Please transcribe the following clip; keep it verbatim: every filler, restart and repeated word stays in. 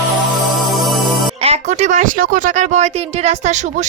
এক কোটি বাইশ লক্ষ টাকার ব্যয় তিনটি রাস্তার শুভ।